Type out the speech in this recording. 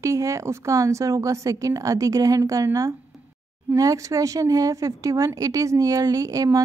है उसका आंसर होगा सेकंड, अधिग्रहण करना। नेक्स्ट क्वेश्चन है 51, it is nearly a month।